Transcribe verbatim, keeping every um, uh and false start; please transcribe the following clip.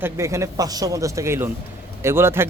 থাকবে এখানে পাঁচশো পঞ্চাশ টাকা এই লোন। এগুলো থাকবে।